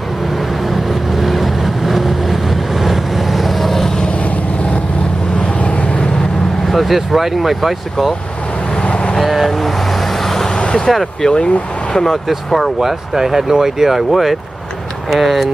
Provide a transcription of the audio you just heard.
So I was just riding my bicycle and just had a feeling, come out this far west. I had no idea I would. And